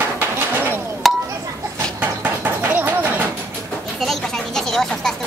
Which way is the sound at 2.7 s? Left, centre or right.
Right.